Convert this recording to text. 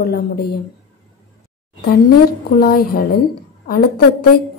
கொள்ள முடியும். தண்ணீர் குழாய்களில் அழுத்தத்தை.